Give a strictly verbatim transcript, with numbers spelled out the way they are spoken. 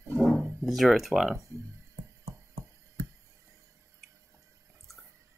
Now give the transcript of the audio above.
The dirt one.